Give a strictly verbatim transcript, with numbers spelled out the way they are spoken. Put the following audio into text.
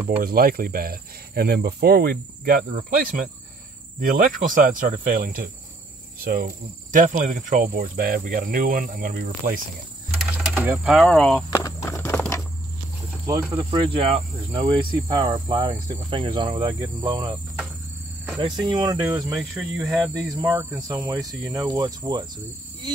Board is likely bad. And then before we got the replacement, the electrical side started failing too. So definitely the control board's bad. We got a new one. I'm gonna be replacing it. We got power off. Put your plug for the fridge out. There's no A C power applied. I can stick my fingers on it without getting blown up. Next thing you wanna do is make sure you have these marked in some way so you know what's what. So the